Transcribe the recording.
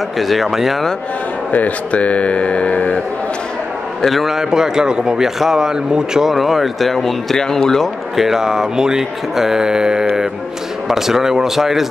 Que llega mañana. Él en una época, claro, como viajaban mucho, ¿no? Él tenía como un triángulo que era Múnich, Barcelona y Buenos Aires.